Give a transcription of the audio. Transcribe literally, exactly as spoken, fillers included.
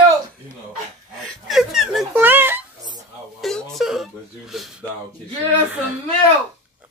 You know, I, I, I, It's in the glass. I, I, I want to, but you let the dog kiss Get us some milk.